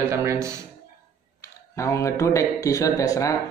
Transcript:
தமிழன்ஸ், நான் உங்கள் two tech Kishore பேசுகிறேன்.